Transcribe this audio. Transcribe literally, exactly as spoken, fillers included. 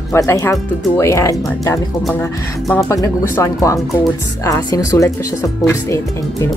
What I have to do, ayan, dami kong mga, mga pag nagugustuhan ko ang quotes, uh, sinusulat ko siya sa post-it and